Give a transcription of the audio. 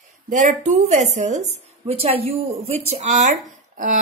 There are two vessels which are